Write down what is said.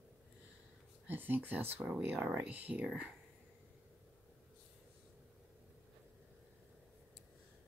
I think that's where we are right here.